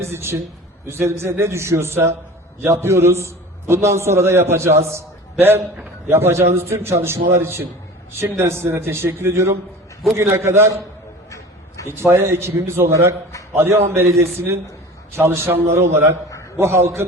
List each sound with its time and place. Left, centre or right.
0.0 s a man's voice: right
11.9 s a man's voice: right